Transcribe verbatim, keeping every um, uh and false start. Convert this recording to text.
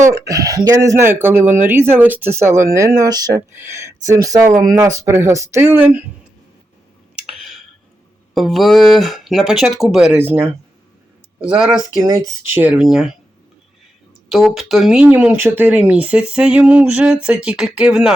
Я не знаю, коли воно різалось, це сало не наше. Цим салом нас пригостили в... на початку березня. Зараз кінець червня. Тобто мінімум чотири місяці йому вже, це тільки в нас.